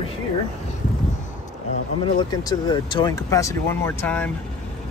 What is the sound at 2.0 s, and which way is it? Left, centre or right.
Speech, centre.